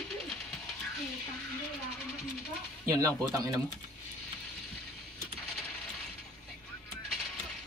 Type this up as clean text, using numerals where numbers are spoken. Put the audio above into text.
Yun lang, putang ina mo.